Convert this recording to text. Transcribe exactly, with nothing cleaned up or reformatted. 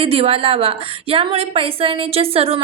दिवा लावा. यामुळे पैसा येण्याचे सर्व.